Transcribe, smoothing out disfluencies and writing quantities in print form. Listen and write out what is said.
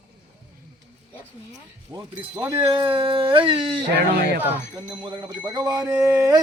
ಓಂ ಶ್ರೀ ಸ್ವಾಮಿ ಶರಣಮಯ್ಯಪ್ಪ. కన్నిమూల గణపతి భగవానే.